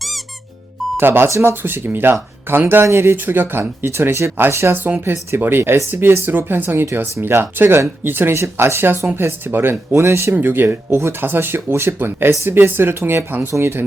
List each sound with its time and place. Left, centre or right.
0.9 s speech: right
1.3 s speech: right
1.6 s speech: right
9.9 s speech: right
10.3 s speech: right